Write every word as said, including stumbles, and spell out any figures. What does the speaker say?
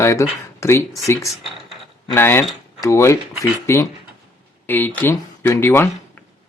അതായത് three six nine twelve fifteen eighteen twenty one.